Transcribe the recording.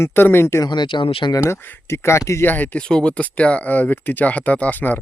अंतर मेंटेन होण्याच्या अनुषंगानं ती काठी जी आहे ती सोबतच त्या व्यक्तीच्या हातात असणार.